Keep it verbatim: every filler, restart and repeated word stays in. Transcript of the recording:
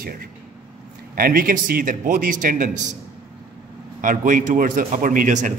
Here. And we can see that both these tendons are going towards the upper medial side of